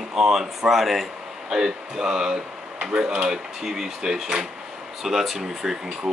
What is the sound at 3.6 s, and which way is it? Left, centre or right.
Speech, centre.